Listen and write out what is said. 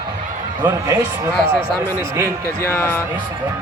દુર્ગેશ. આ છે સામેની સ્ક્રીન કે જ્યાં.